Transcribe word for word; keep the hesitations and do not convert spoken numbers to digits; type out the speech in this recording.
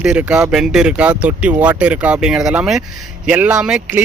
இருக்கா, பெண்டு இருக்கா, தொட்டி ஓட்டை இருக்கா அப்படிங்கிறது எல்லாமே எல்லாமே க்ளீன்.